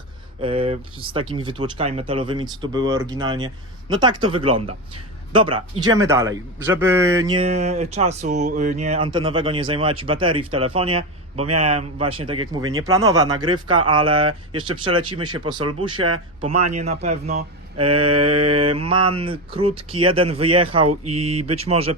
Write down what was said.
Z takimi wytłoczkami metalowymi, co tu były oryginalnie. No tak to wygląda. Dobra, idziemy dalej, żeby nie czasu nie antenowego nie zajmować baterii w telefonie, bo miałem właśnie, tak jak mówię, nieplanowa nagrywka, ale jeszcze przelecimy się po Solbusie, po Manie na pewno. Man krótki jeden wyjechał i być może